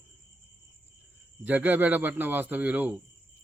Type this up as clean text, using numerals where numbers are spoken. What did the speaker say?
జగ్గయ్యపేట పట్టణ వాస్తవ్యులు.